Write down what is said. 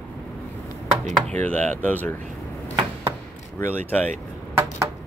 You can hear that. Those are really tight.